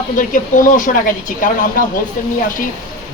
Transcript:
আপনাদেরকে 1500 টাকা দিচ্ছি, কারণ আমরা হোলসেল নিয়ে আসি।